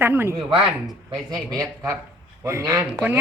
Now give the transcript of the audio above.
สันมื้อนี้ มื้อวานไปใส่เบ็ดครับ ผลงาน ผล